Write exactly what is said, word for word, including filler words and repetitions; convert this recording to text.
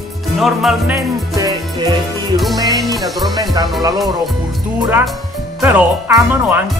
Normalmente eh, i rumeni naturalmente hanno la loro cultura, però amano anche